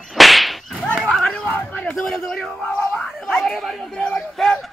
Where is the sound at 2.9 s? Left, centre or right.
Centre.